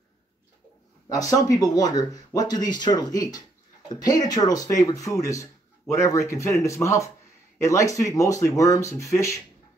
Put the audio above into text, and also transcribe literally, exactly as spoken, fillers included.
Now, some people wonder, what do these turtles eat? The painted turtle's favorite food is whatever it can fit in its mouth. It likes to eat mostly worms and fish.